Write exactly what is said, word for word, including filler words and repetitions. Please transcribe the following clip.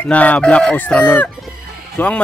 na Black Australorp. So ang